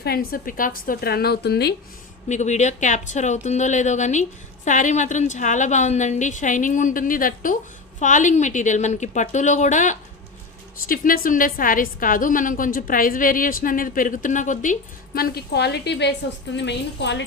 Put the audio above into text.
Elephants, peacocks తోటి run అవుతుంది. మీకు వీడియో క్యాప్చర్ అవుతుందో లేదో కానీ శారీ మాత్రం చాలా బాగుందండి. షైనింగ్ ఉంటుంది, that falling material. మనకి పట్టులో కూడా స్టిఫ్నెస్ ఉండే శారీస్ కాదు. మనం కొంచెం ప్రైస్ వేరియేషన్ అనేది పెరుగుతున్న కొద్దీ మనకి క్వాలిటీ బేస్ వస్తుంది. Main quality.